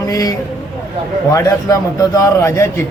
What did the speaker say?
मी वाड्यातल्या मतदार राजाची.